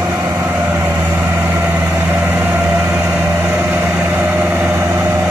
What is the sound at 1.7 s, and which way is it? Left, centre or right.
Vehicle, right.